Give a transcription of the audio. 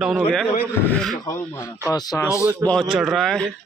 Down हो गया है और सांस बहुत चढ़ रहा है।